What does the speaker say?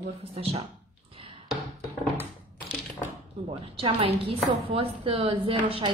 A fost așa. Bun, cea mai închisă a fost 0,60.